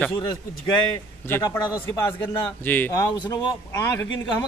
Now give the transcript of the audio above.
सूरज कुछ गए, कटा पड़ा था उसके पास गन्ना। जी। हाँ, उसने वो आंख गिन का हम।